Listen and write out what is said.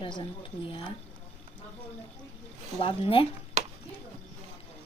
Prezentuje. Ładny.